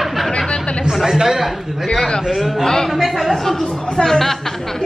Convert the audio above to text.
Ahorita el teléfono. Ahí está, mira. Here we go. Ay, no me salgas con tus cosas.